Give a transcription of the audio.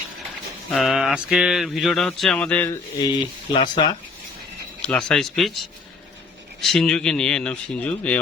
আজকের ভিডিওটা হচ্ছে আমাদের এই লাসা স্পিচ সিঞ্জুকে নিয়ে। এর নাম সিঞ্জু। এ।